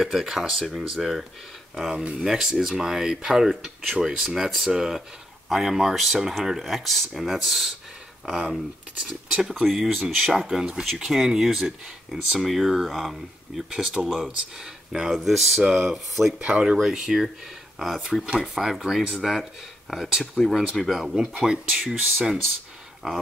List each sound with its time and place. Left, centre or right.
0.0 s speech: centre
9.0 s speech: centre
13.7 s speech: centre
16.3 s speech: right
16.7 s speech: centre
20.3 s speech: centre
21.1 s speech: centre